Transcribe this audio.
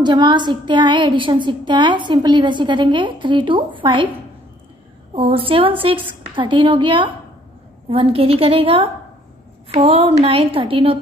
जमा सीखते आए, एडिशन सीखते आए, सिंपली वैसे करेंगे। 3 2 5 और 7 6 13 हो गया, 1 कैरी करेगा। 4 9 13 होता।